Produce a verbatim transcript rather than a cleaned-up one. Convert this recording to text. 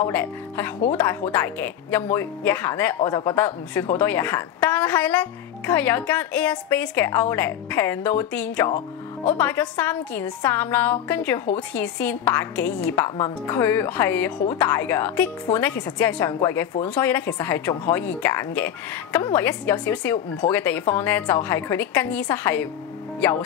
Outlet，係好大好大嘅。有冇嘢行呢？我就覺得唔算好多嘢行，但係呢，佢係有一間 Airspace 嘅 Outlet，平到癲咗。我買咗三件衫啦，跟住好似先百幾二百蚊，佢係好大㗎，啲款咧其實只係上季嘅款，所以咧其實係仲可以揀嘅。咁唯一有少少唔好嘅地方咧，就係佢啲更衣室係有。